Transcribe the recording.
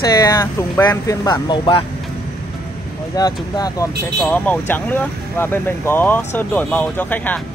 Xe thùng ben phiên bản màu bạc. Ngoài ra chúng ta còn sẽ có màu trắng nữa, và bên mình có sơn đổi màu cho khách hàng.